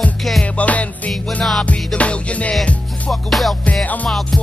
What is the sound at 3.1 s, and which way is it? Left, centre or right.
Music, centre.